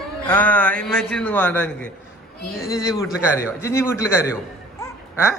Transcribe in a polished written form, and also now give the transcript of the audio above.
ആ ഇമ്മച്ചിന്ന് വേണ്ട എനിക്ക്. ഇനി വീട്ടിൽ കരയോ? ഇനി വീട്ടിൽ കരയോ? ഏ?